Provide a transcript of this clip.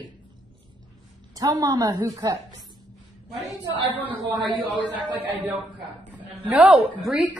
Tell Mama who cooks. Why don't you tell everyone the whole how you always act like I don't cook? No, Brie.